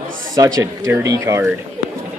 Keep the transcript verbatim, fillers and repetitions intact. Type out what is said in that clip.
Such a dirty card.